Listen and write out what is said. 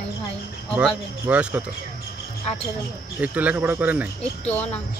ভাই, অভাবে। বয়স কত? 18। একটু লেখাপড়া করেন নাই? একটুও না।